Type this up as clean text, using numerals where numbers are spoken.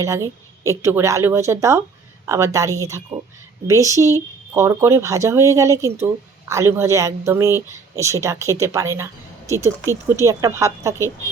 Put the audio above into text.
লাগে। একটু করে আলু ভাজা দাও, আবার দাঁড়িয়ে থাকো। বেশি কড়কড়ে ভাজা হয়ে গেলে কিন্তু আলু ভাজা একদমই সেটা খেতে পারে না, তিতকুটি একটা ভাব থাকে।